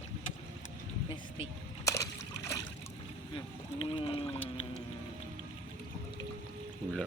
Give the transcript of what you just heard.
Nestea.